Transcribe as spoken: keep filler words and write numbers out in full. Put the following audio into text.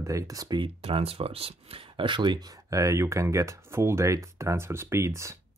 Data speed transfers. Actually, uh, you can get full data transfer speeds.